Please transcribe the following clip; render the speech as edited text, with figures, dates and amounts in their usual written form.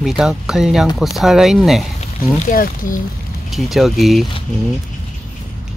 미라클 양꽃 살아있네. 응? 기저귀. 기저귀. 응.